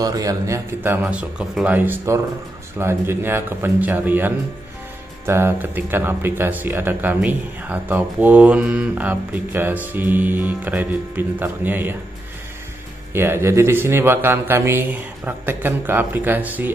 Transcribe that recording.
Tutorialnya kita masuk ke Play Store, selanjutnya ke pencarian, kita ketikkan aplikasi Adakami ataupun aplikasi kredit pintarnya ya. Ya, jadi di sini bakalan kami praktekkan ke aplikasi